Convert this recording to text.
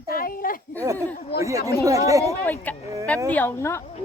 ไกลเลย โอ้ย โอ้ย แป๊บเดียวเนาะ